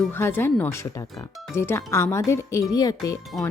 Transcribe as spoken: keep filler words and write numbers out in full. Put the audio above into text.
দু হাজার নশো টাকা, যেটা আমাদের এরিয়াতে।